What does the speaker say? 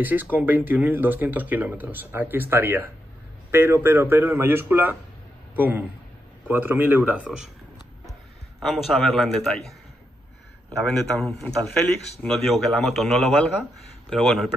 Con 21.200 kilómetros. Aquí estaría. Pero, en mayúscula, ¡pum! 4.000 eurazos. Vamos a verla en detalle. La vende un tal Félix. No digo que la moto no lo valga, pero bueno, el